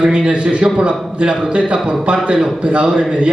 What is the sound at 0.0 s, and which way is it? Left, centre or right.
A man's voice, right.